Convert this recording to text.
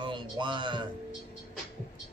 Unwind.